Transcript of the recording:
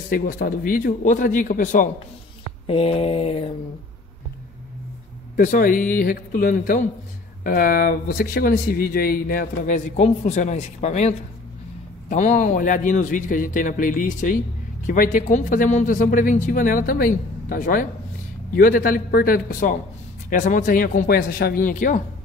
Se você gostar do vídeo. Outra dica, pessoal. Pessoal, aí recapitulando então, você que chegou nesse vídeo aí, né, através de como funciona esse equipamento, dá uma olhadinha nos vídeos que a gente tem na playlist aí, que vai ter como fazer a manutenção preventiva nela também, tá joia? E outro detalhe importante, pessoal, essa motosserrinha acompanha essa chavinha aqui, ó.